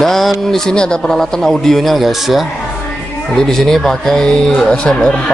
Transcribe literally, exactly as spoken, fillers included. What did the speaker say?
Dan di sini ada peralatan audionya guys ya. Jadi di sini pakai S M R empat.